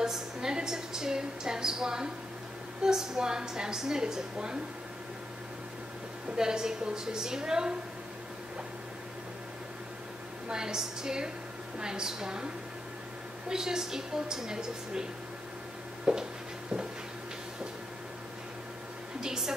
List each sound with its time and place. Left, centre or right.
0.0 s a woman's voice: centre
6.3 s a woman's voice: centre
10.5 s a woman's voice: centre
13.5 s a woman's voice: centre
16.1 s a sound: centre
19.2 s a woman's voice: centre